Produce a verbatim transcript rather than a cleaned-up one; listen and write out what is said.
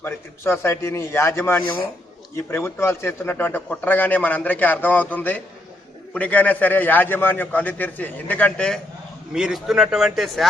మరి త్రిప్ సొసైటీని యాజమాన్యము ఈ ప్రభుత్వాలు చేస్తున్నటువంటి కుట్రగానే మనందరికీ అర్థమవుతుంది. ఇప్పటికైనా సరే యాజమాన్యం కళ్ళు తెరిచి, ఎందుకంటే మీరు ఇస్తున్నటువంటి.